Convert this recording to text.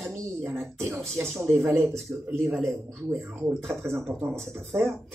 Famille, à la dénonciation des valets, parce que les valets ont joué un rôle très très important dans cette affaire.